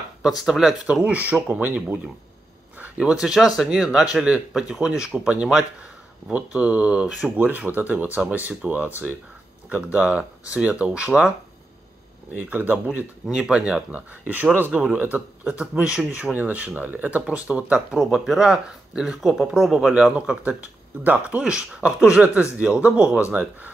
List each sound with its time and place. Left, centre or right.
0.4 s speech: centre
7.3 s speech: right
12.4 s speech: right
13.3 s speech: centre
15.4 s speech: centre
21.4 s speech: centre